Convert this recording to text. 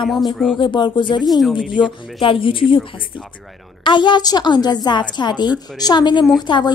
تمام حقوق بارگذاری این ویدیو در یوتیوب هستید. اگرچه آن را ضبط کرده اید، شامل محتوای.